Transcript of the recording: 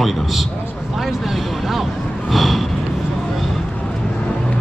Join us. Fire's not going out.